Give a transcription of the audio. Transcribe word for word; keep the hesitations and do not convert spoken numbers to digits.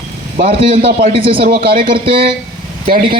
भारतीय जनता पार्टीचे सर्व कार्यकर्ते या ठिकाणी.